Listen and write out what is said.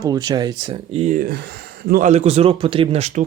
виходить. І, ну, але козирок потрібна штука.